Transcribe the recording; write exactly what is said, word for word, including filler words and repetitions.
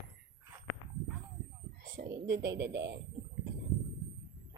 So, yun, doon tayo dadaan.